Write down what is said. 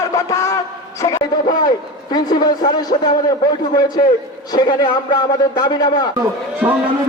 কথা সেখানে দফায় প্রিন্সিপাল স্যারের সাথে আমাদের বৈঠক হয়েছে, সেখানে আমরা আমাদের দাবিনামা সংগ্রামী।